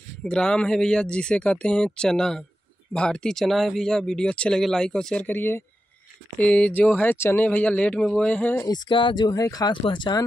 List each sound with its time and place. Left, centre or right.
0.2 s speech: centre
5.2 s speech: left
8.0 s speech: centre
8.3 s speech: left
8.6 s speech: left
9.3 s speech: left